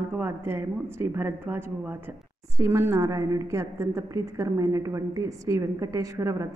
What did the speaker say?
నాలుగవ అధ్యాయము. శ్రీ భరద్వాజ ఉవాచ. శ్రీమన్నారాయణుడికి అత్యంత ప్రీతికరమైనటువంటి శ్రీ వెంకటేశ్వర వ్రతం.